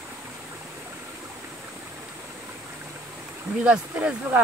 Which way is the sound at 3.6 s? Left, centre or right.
Centre.